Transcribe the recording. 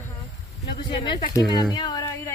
No, pues si a mí hasta aquí me da miedo ahora ir.